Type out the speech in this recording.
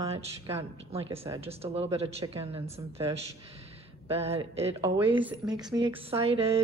Much. Got, like I said, just a little bit of chicken and some fish, but it always makes me excited.